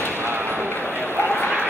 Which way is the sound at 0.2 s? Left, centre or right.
Right.